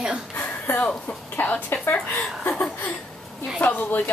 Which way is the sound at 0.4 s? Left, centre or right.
Left.